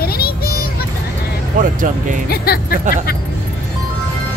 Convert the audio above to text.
Anything? What the heck? What a dumb game.